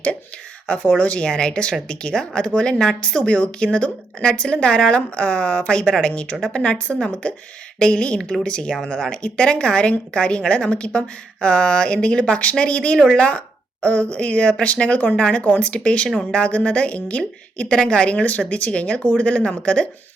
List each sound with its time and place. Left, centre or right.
0.9 s speech: left